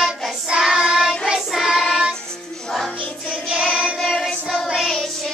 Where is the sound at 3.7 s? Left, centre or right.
Right.